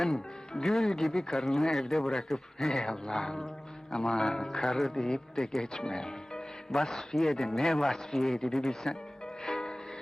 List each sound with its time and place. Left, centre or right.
0.0 s a man's voice: centre
4.3 s a man's voice: centre
4.5 s a man's voice: centre
9.4 s music: centre